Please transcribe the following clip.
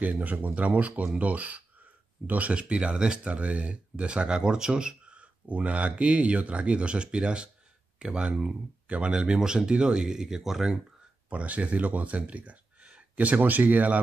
Que nos encontramos con dos espiras de estas de sacacorchos, una aquí y otra aquí, dos espiras que van en el mismo sentido y que corren, por así decirlo, concéntricas. ¿Qué se consigue al